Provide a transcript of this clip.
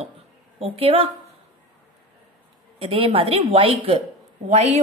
ஓகேவா? இதே மாதிரி ஒய்க்கு, ஒய்.